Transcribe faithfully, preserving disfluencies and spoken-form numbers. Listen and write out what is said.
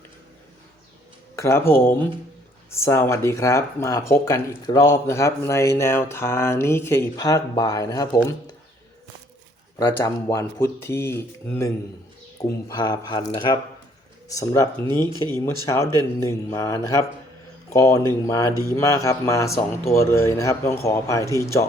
ครับผม สวัสดีครับ มาพบกันอีกรอบนะครับ ในแนวทางนิเคอิภาคบ่ายนะครับผม ประจำวันพุธที่ หนึ่ง กุมภาพันธ์นะครับสำหรับนิเคอิเมื่อเช้าเด่นหนึ่งมานะครับ ก็ หนึ่ง มาดีมากครับมา สอง ตัวเลยนะครับ ต้องขออภัยที่เจาะ